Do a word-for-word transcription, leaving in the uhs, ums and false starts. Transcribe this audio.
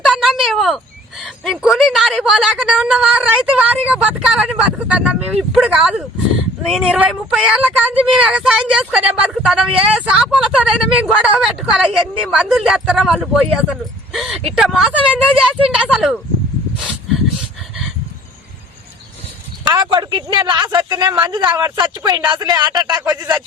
బతుకుతున్నాం మేము. మేము కూలీ నారి పోలేకనే ఉన్నామా, రైతు వారీగా బతకాలని బతుకుతున్నాం మేము. ఇప్పుడు కాదు, నేను ఇరవై ముప్పై ఏళ్ళ కాంచి మేము వ్యవసాయం చేసుకునే బతుకుతున్నాం. ఏ చేపలతోనైనా మేము గొడవ పెట్టుకోవాలి. ఎన్ని మందులు తెస్తారో వాళ్ళు పోయి అసలు ఇట్ట మోసం ఎందుకు చేసిండు అసలు? ఆ కొడుకు ఇట్నే లాస్ వస్తేనే మందు తాగాడు, చచ్చిపోయిండు. అసలే హార్ట్ అటాక్ వచ్చి చచ్చి.